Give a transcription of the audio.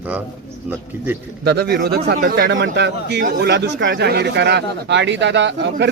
नक्की देतील. दादा, विरोधक सातत्यानं म्हणतात की ओला दुष्काळ जाहीर करा आणि दादा.